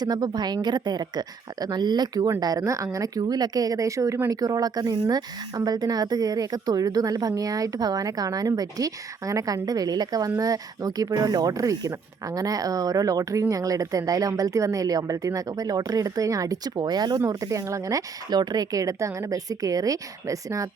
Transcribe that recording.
ചെന്നപ്പോൾ ഭയങ്കര തിരക്ക്, നല്ല ക്യൂ ഉണ്ടായിരുന്നു. അങ്ങനെ ക്യൂവിലൊക്കെ ഏകദേശം ഒരു മണിക്കൂറോളമൊക്കെ നിന്ന് അമ്പലത്തിനകത്ത് കയറിയൊക്കെ തൊഴുതു. നല്ല ഭംഗിയായിട്ട് ഭഗവാനെ കാണാനും പറ്റി. അങ്ങനെ കണ്ട് വെളിയിലൊക്കെ വന്ന് നോക്കിയപ്പോഴോ ലോട്ടറി വിൽക്കുന്നു. അങ്ങനെ ഓരോ ലോട്ടറിയും ഞങ്ങളെടുത്ത്, എന്തായാലും അമ്പലത്തിൽ വന്നതല്ലേ, അമ്പലത്തിൽ നിന്നൊക്കെ ലോട്ടറി എടുത്ത് കഴിഞ്ഞാൽ അടിച്ച് പോയാലോ എന്ന് ഓർത്തിട്ട് ഞങ്ങളങ്ങനെ ലോട്ടറിയൊക്കെ എടുത്ത് അങ്ങനെ ബസ്സിൽ കയറി. ബസ്സിനകത്ത്.